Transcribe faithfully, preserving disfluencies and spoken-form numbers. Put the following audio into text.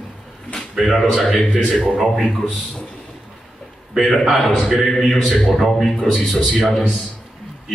Ver a los agentes económicos, ver a los gremios económicos y sociales.